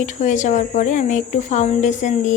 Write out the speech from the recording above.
হয়ে যাওয়ার পরে আমি একটু ফাউন্ডেশন দিয়ে।